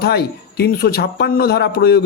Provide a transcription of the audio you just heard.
356 ধারা প্রয়োগ।